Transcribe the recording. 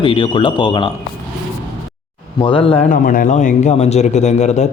வீடியோக்குள்ளே போகலாம். முதல்ல நம்ம நிலம் எங்கே அமைஞ்சிருக்குதுங்கிறத